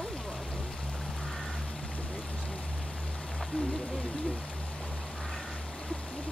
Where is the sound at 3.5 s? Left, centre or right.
Left.